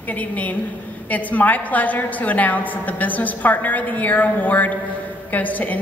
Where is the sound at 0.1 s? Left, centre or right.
Left.